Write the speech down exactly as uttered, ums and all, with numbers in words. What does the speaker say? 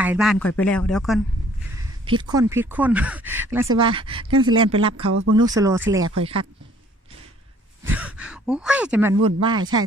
ายบ้านข่อยไปแล้ว เดี๋ยวก่อน ผิดคนผิดคน กำลังสิว่าจังสิแล่นไปรับเขาเบิ่งดูสโลสแลข่อยคัก โอ้ยจะมันวุ่นวายใช่